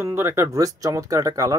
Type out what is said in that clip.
সুন্দর একটা ড্রেস, চমৎকার একটা কালার।